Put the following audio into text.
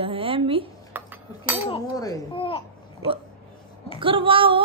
है अम्मी। करवाओ।